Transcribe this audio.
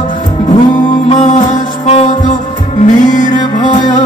ভূমাস্পদ নির্ভয়।